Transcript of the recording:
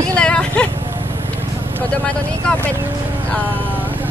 นี่เลยค่ะ ก่อนจะมาตัวนี้ก็เป็น